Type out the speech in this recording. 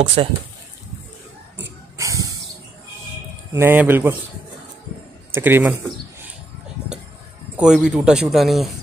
Box है, नए हैं बिल्कुल, तकरीबन कोई भी टूटा शूटा नहीं है।